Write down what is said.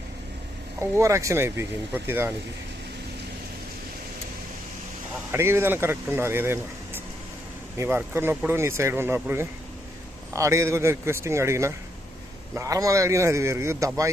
Over action అయిపోయింది ప్రతిదానికి. అడిగే విధానం కరెక్ట్ ఉండాలి ఏదైనా. నీ వర్క్ ఉన్నప్పుడు, నీ సైడ్ ఉన్నప్పుడు అడిగేది కొంచెం రిక్వెస్టింగ్ అడిగినా, నార్మల్గా అడిగినా అది వేరు. ఇది దబాయి.